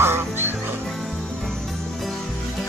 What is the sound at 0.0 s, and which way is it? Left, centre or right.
Music, right.